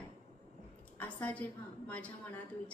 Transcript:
असा जेव्हा माझ्या मनात विचार.